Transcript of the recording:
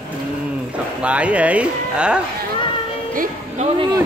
សុខសប្បាយអីហ៎? នេះចូលនេះ។